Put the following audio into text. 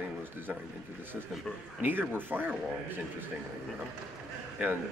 Was designed into the system. Sure. Neither were firewalls, interestingly enough. And